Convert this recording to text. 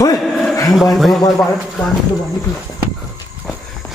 बाहर बाहर बाहर बाहर बाहर निकलो, बाहर निकलो।